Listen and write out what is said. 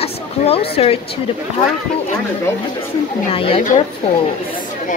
Us closer to the powerful and magnificent Niagara Falls.